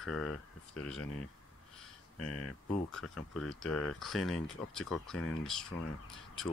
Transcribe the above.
If there is any book, I can put it there. Cleaning, optical cleaning instrument tool.